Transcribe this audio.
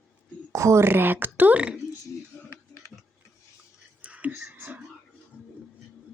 Коректор?